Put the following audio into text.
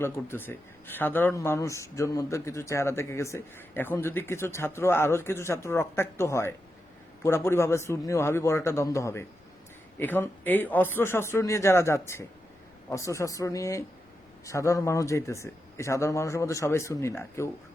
করতেছে, সাধারণ মানুষজন মধ্যে কিছু চেহারা থেকে গেছে। এখন যদি কিছু ছাত্র, আরো কিছু ছাত্র রক্তাক্ত হয়, পুরোপুরিভাবে সুন্নি ওহাবি বড় একটা দ্বন্দ্ব হবে। এখন এই অস্ত্র শস্ত্র নিয়ে যারা যাচ্ছে, অস্ত্র শস্ত্র নিয়ে সাধারণ মানুষ যাইতেছে, এই সাধারণ মানুষের মধ্যে সবাই সুন্নি না, কেউ।